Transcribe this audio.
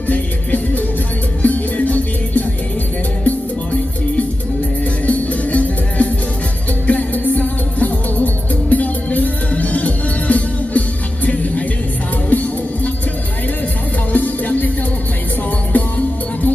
ได้เป็นลูกไทยที่แม่ก็มีใจแค่บ่ได้ที่ทะเล แกล้งสาวเท่า ดอกเด้อ หักเธอไอเด้อสาวเท่าหักเธอไอเด้อสาวเท่าอยากให้เจ้าไปสอนบอนหัก